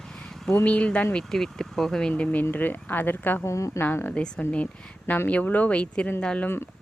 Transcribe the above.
பூமியில்தான் விட்டு விட்டு போக வேண்டும் என்று. அதற்காகவும் நான் அதை சொன்னேன். நாம் எவ்வளோ வைத்திருந்தாலும்.